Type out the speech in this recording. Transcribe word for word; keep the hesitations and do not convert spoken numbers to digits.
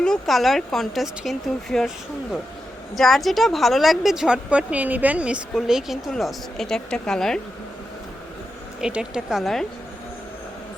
Colour contrast কিন্তু ভীষণ সুন্দর। যার যেটা ভালো লাগবে ঝটপট নিয়ে নেবেন, মিস করলেই কিন্তু লস। এটা একটা কালার, এটা একটা কালার।